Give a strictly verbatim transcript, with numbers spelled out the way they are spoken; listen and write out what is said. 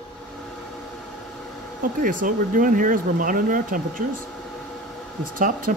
Okay, so what we're doing here is we're monitoring our temperatures. This top temperature.